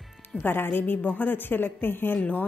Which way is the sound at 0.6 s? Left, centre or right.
Left.